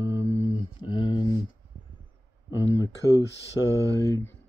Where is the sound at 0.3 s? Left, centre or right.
Centre.